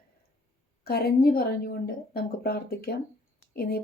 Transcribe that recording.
കരഞ്ഞു പറഞ്ഞുകൊണ്ട് നമുക്ക് പ്രാർത്ഥിക്കാം. ഇന്ന്.